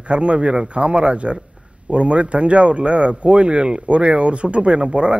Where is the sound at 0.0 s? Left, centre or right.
Right.